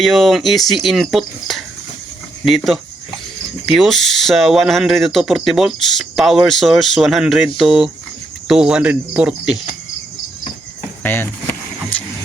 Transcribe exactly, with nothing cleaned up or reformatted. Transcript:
Yung A C input dito. Fuse uh, one hundred to two forty volts, power source one hundred to two hundred forty. Ayan.